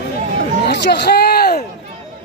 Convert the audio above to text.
Шаха!